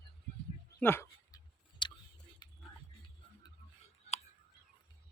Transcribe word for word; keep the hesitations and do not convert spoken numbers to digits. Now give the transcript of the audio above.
না।